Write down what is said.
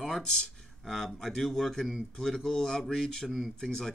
Arts. I do work in political outreach and things like